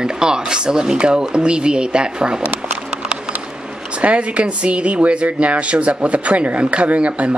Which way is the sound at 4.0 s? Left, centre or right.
Right.